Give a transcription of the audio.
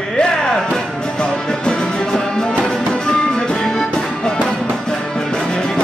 Yeah!